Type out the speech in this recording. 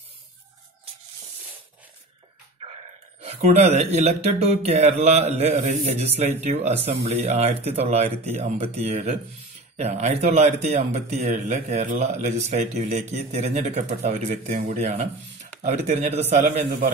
കൂടാതെ elected to Kerala Legislative Assembly 1957, 1957 Kerala ലെജിസ്ലേറ്റീവിലേക്ക് തിരഞ്ഞെടുക്കപ്പെട്ട ഒരു വ്യക്തിയും കൂടിയാണ്. അവർ തിരഞ്ഞെടുത്ത സ്ഥലം എന്ന് പറയുന്നത്.